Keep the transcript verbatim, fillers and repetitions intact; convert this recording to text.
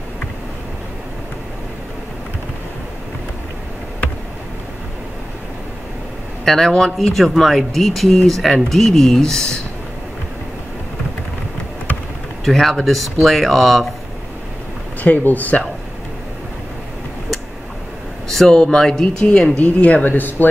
And I want each of my D Ts and D Ds to have a display of table cell. So my D T and D D have a display.